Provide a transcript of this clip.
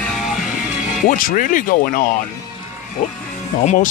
What's really going on? Oh, almost.